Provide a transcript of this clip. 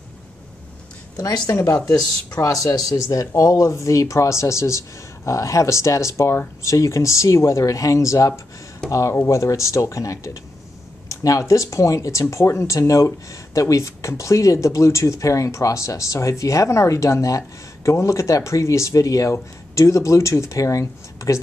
The nice thing about this process is that all of the processes have a status bar, so you can see whether it hangs up or whether it's still connected. Now at this point, it's important to note that we've completed the Bluetooth pairing process. So if you haven't already done that, go and look at that previous video, do the Bluetooth pairing, because